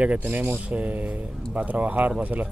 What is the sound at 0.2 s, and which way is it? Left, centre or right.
Speech, right.